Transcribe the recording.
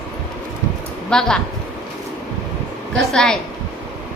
बघा कसं आहे.